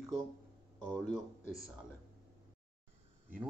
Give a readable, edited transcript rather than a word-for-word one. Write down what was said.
Olio e sale. In